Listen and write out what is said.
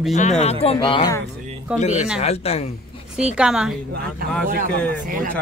Ajá, combina. Sí. Combina. Le resaltan. Sí, cama. Sí, no, así que muchas